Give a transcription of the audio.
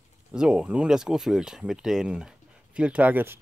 So, nun der Schofield mit den Field Targets.